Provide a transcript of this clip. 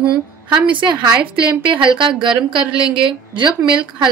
हम इसे high flame पे हल्का गर्म कर लेंगे। जब मिल्क